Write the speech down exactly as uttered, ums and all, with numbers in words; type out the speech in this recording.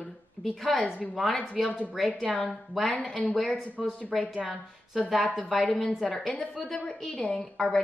Because we want it to be able to break down when and where it's supposed to break down so that the vitamins that are in the food that we're eating are ready.